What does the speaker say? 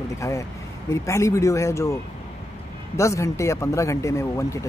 दिखाया है। मेरी पहली वीडियो है जो 10 घंटे या 15 घंटे में वो 1K।